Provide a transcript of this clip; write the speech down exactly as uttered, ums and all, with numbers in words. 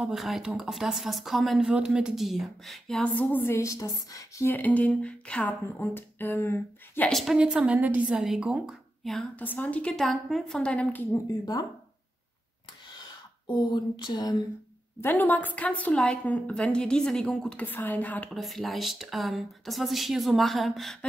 Vorbereitung auf das, was kommen wird mit dir. Ja, so sehe ich das hier in den Karten. Und ähm, ja, ich bin jetzt am Ende dieser Legung. Ja, das waren die Gedanken von deinem Gegenüber. Und ähm, wenn du magst, kannst du liken, wenn dir diese Legung gut gefallen hat oder vielleicht ähm, das, was ich hier so mache. Wenn